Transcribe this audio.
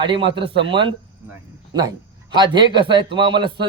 गाडी मात्र संबंध नाही. हा ध्येय कसा आहे तुम्हाला मला.